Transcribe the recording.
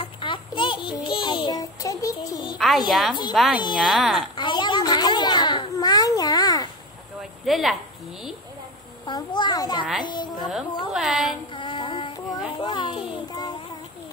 Ada sedikit. Ayam banyak. Ayam banyak. Banyak. Lelaki Perempuan. Dan perempuan. Perempuan.